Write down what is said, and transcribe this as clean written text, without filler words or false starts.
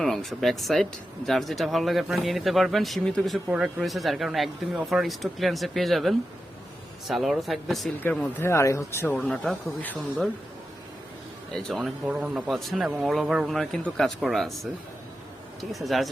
অংশ, back side. যার যেটা ভালো লাগে আপনারা নিয়ে নিতে পারবেন। সীমিত কিছু প্রোডাক্ট রয়েছে, যার কারণে একদমই অফার স্টক ক্লিয়ারেন্সে পেয়ে যাবেন। সালোয়ারও থাকবে সিল্কের মধ্যে। আর এই হচ্ছে ওড়নাটা, খুবই সুন্দর। এই যে অনেক বড় ওড়না পাচ্ছেন এবং অল ওভার ওড়না কিন্তু কাজ করা আছে, ঠিক আছে? যার।